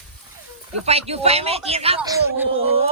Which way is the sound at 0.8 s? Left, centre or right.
Centre.